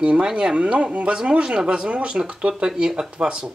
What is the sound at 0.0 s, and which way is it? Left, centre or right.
Speech, centre.